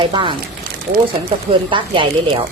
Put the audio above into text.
บ้าง โอ้ ฉันก็เพลินตักใหญ่เลยแล้ว